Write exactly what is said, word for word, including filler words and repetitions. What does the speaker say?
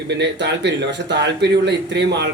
പിന്നെ താല്പര്യമില്ല. പക്ഷെ താല്പര്യമുള്ള ഇത്രയും ആൾ.